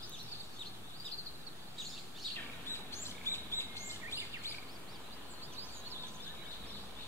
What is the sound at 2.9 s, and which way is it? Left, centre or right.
Chirp, left.